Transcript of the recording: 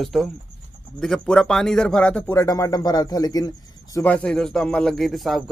दोस्तों देखिए पूरा पानी इधर भरा था, पूरा टमाटर भरा था, लेकिन सुबह से ही दोस्तों अम्मा लग गई थी साफ।